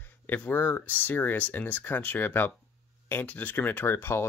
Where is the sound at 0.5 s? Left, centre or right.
Left.